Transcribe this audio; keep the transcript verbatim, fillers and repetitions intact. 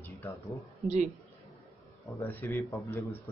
जीता तो। जी। और वैसे भी पब्लिक उसको।